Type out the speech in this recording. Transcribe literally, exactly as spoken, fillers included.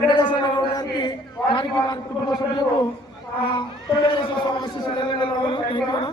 వెంకటేశ్వర గౌడ్ గారికి, వారికి, వారి కుటుంబ సభ్యులకు ఆ, వెంకటేశ్వర స్వామి ఆశీస్సులు ఎల్లవేళలా ఉండాలని. Thank you.